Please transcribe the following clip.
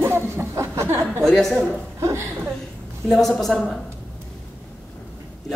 Podría ser, ¿no? Y la vas a pasar mal. Y la